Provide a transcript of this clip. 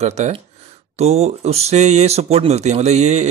करता है, तो उससे ये सपोर्ट मिलती है। मतलब ये